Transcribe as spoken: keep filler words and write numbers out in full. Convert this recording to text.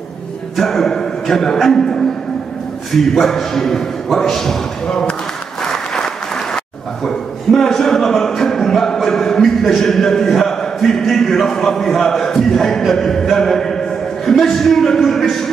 تعد كما أنت في وهج وإشراق. عفوا. ما جرب القلب مأوى مثل جنتها في طيب رفرفها في هيدب الثمر. مجنونة العشق.